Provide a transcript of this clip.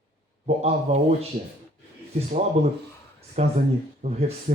Бо Авва Отче, ці слова були сказані в Гефсиманії.